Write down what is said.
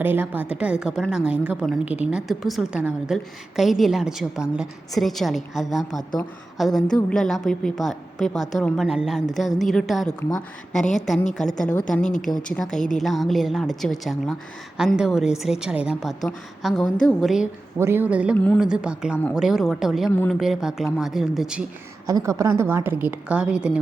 கடையெல்லாம் பார்த்துட்டு அதுக்கப்புறம் நாங்கள் எங்கே போனோம்னு கேட்டிங்கன்னா, திப்பு சுல்தான் அவர்கள் கைதியெல்லாம் அடைச்சி வைப்பாங்கள்ல சிறைச்சாலை, அதுதான் பார்த்தோம். அது வந்து உள்ளெல்லாம் போய் போய் பார்த்தோம். ரொம்ப நல்லா இருந்தது. அது வந்து இருட்டாக இருக்குமா, நிறைய தண்ணி கழுத்தளவு தண்ணி நிற்க வச்சு தான் கைதியெல்லாம் ஆங்கிலேயரெல்லாம் அடைச்சி வச்சாங்களாம். அந்த ஒரு சிறைச்சாலை தான் பார்த்தோம். அங்கே வந்து ஒரே ஒரே ஒரு இதில் மூணு இது பார்க்கலாமா, ஒரே ஒரு ஓட்டை வழியாக மூணு பேரை பார்க்கலாமா, அது இருந்துச்சு. அதுக்கப்புறம் வந்து வாட்டர் கேட், காவேரி தண்ணி.